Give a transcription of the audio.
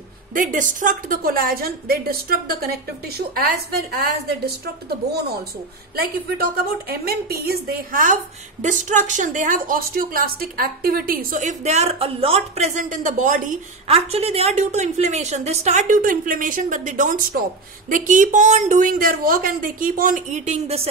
They destruct the collagen, they destruct the connective tissue, as well as they destruct the bone also. Like if we talk about MMPs, they have destruction, they have osteoclastic activity. So if they are a lot present in the body, actually they are due to inflammation. They start due to inflammation, but they don't stop. They keep on doing their work and they keep on eating the